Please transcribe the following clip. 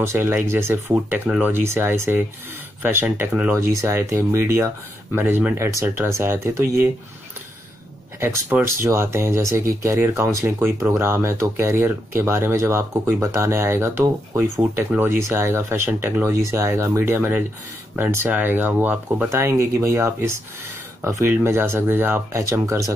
से, लाइक जैसे food technology से आए थे, फैशन टेक्नोलॉजी से आए थे, media management etcetera से आए थे। तो ये एक्सपर्ट्स जो आते हैं, जैसे कि कैरियर काउंसलिंग कोई प्रोग्राम है तो कैरियर के बारे में जब आपको कोई बताने आएगा तो कोई फूड टेक्नोलॉजी से आएगा, फैशन टेक्नोलॉजी से आएगा, मीडिया मैनेजमेंट से आएगा, वो आपको बताएंगे कि भाई आप इस फील्ड में जा सकते हैं, आप HM कर सकते।